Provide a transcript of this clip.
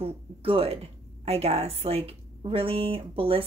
good, I guess, like really blissful.